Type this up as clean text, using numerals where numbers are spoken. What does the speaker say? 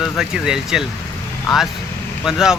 ची रेलचेल आज 15.